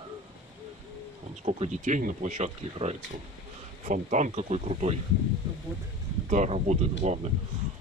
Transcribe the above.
Вон сколько детей на площадке играется. Фонтан какой крутой. Работает. Да, работает, главное.